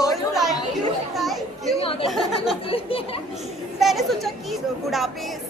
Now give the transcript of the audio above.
Thank you, thank you. मैंने सोचा कि बुढ़ापे।